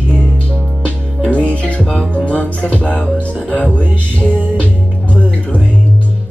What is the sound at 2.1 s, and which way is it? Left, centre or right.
Speech, left.